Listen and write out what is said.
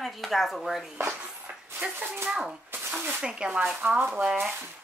If you guys will wear these, just let me know. I'm just thinking like all black.